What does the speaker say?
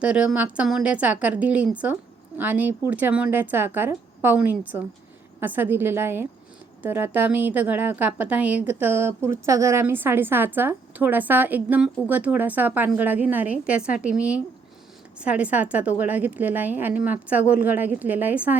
तर मागचा मोंड्याचा आकार 1.5 इंच आणि पुढच्या मोंड्याचा आकार 0.75 इंच असा दिलेला आहे. तर आता मी इथं गळा कापत आहे. तर पुढचा गळा मी 6.5चा थोडासा एकदम उगं थोडासा पानगळा घेणार आहे, त्यासाठी मी 6.5चा तो गळा घेतलेला आहे आणि मागचा गोल गळा घेतलेला आहे 6.